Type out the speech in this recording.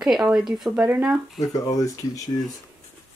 Okay, Ollie, do you feel better now? Look at all these cute shoes.